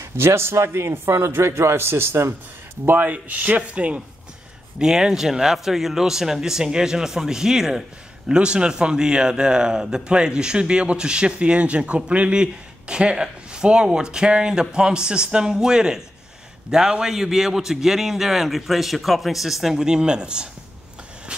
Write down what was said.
Just like the Inferno direct drive system, by shifting the engine after you loosen and disengaging it from the heater, loosen it from the plate, you should be able to shift the engine completely forward, carrying the pump system with it. That way you'll be able to get in there and replace your coupling system within minutes.